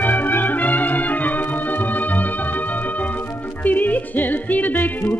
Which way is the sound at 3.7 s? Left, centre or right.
Left.